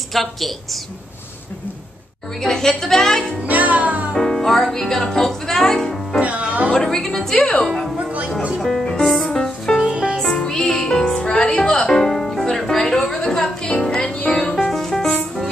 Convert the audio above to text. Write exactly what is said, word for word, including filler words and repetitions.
Cupcakes. Are we gonna hit the bag? No. Are we gonna poke the bag? No. What are we gonna do? We're going to squeeze. Squeeze. Ready? Look. You put it right over the cupcake and you squeeze.